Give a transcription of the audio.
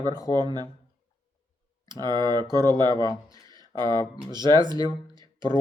Верховне, королева жезлів.